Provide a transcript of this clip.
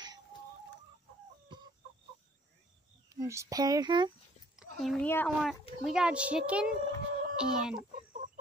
I'm just petting her. And we got chicken and.